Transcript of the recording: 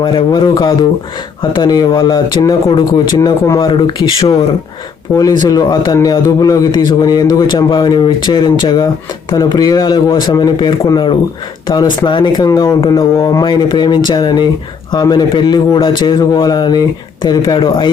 మరెవ్వరూ కాదు, అతని వాళ్ళ చిన్న కొడుకు, చిన్న కుమారుడు కిషోర్. పోలీసులు అతన్ని అదుపులోకి తీసుకుని ఎందుకు చంపావని విచారించగా తను ప్రియురాలి కోసమని పేర్కొన్నాడు. తాను స్థానికంగా ఉంటున్న ఓ అమ్మాయిని ప్రేమించానని, ఆమెను పెళ్లి కూడా చేసుకోవాలని తెలిపాడు.